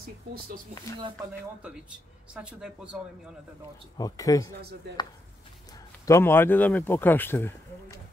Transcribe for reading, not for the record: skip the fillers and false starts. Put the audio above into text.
I kustos Mila Panajotović. Sad ću da je pozovem i ona da dođe. Okej. Zna za 9. Tomo, ajde da mi pokažete vi.